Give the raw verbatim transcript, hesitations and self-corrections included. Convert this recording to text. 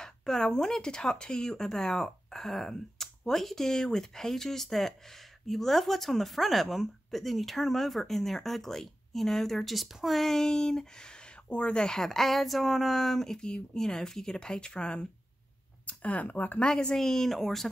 But I wanted to talk to you about um, what you do with pages that you love what's on the front of them, but then you turn them over and they're ugly. You know, they're just plain, or they have ads on them. If you, you know, if you get a page from um, like a magazine or something.